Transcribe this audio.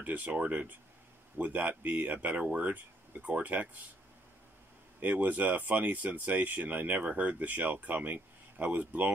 Disordered. Would that be a better word? The cortex? It was a funny sensation. I never heard the shell coming. I was blown.